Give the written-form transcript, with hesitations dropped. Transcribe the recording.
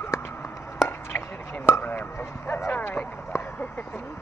I should have came over there and posted that. I was thinking about it.